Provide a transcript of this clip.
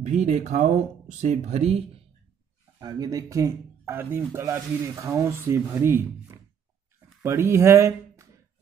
भी रेखाओं से भरी, आगे देखें, आदिम कला भी रेखाओं से भरी पड़ी है।